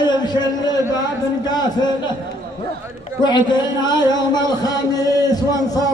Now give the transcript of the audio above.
يمشي اللي باب قافله، وعدينا يوم الخميس وانصر.